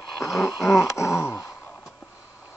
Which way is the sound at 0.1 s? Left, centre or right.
Centre.